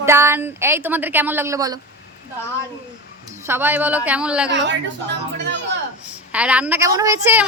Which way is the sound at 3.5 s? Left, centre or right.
Centre.